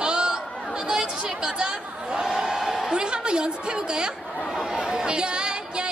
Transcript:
환호해 주실 거죠? 우리 한번 연습해볼까요? 네. 야, 야.